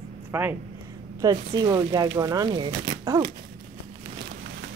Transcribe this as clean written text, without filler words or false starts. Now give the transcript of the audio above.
It's fine. Let's see what we got going on here. Oh!